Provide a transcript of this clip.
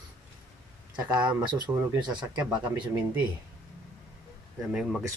Saka masusunog yung sasakyan, baka may sumindi. Na may mag